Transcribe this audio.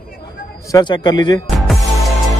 Sir check कर लीजिए।